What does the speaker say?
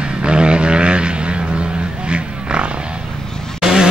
(no speech)